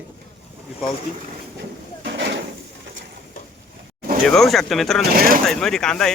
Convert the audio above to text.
ही पावती. हे बघू शकता मित्रांनो, मिडियम साईज मध्ये कांदा आहे.